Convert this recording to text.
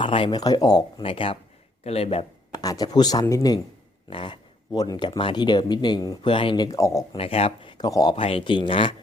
อะไรไม่ค่อยออกนะครับ ก็เลยแบบอาจจะพูดซ้ำนิดนึงนะวนกลับมาที่เดิมนิดนึงเพื่อให้นึกออกนะครับ ก็ขออภัยจริงนะ